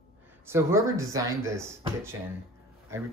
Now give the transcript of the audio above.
So whoever designed this kitchen, I